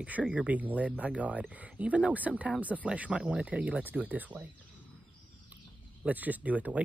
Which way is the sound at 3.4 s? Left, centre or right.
Right.